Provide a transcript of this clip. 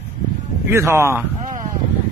鱼头啊。